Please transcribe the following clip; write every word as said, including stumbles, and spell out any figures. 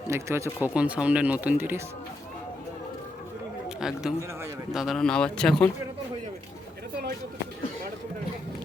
দেখতে পাচ্ছ খোকন সাউন্ডের নতুন তিরিশ, একদম দাদারা নামাচ্ছে এখন।